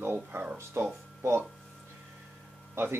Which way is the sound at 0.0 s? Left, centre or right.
Right.